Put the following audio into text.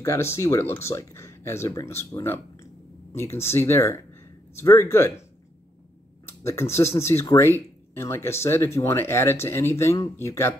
Got to see what it looks like as I bring the spoon up. You can see there, it's very good. The consistency is great. And like I said, if you want to add it to anything, you've got